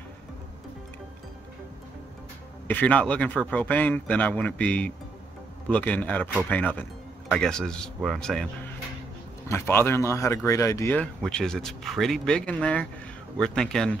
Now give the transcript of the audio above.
If you're not looking for propane, then I wouldn't be looking at a propane oven, I guess is what I'm saying. My father-in-law had a great idea, which is it's pretty big in there. We're thinking